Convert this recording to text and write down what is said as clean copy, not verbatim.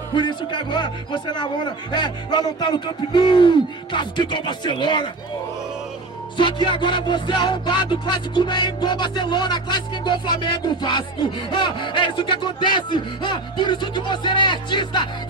Por isso que agora você na lona, é, nós não tá no Camp Nou, clássico igual Barcelona. Só que agora você é arrombado, clássico não é igual Barcelona, clássico é igual Flamengo, Vasco. Ah, é isso que acontece, ah, por isso que você não é artista.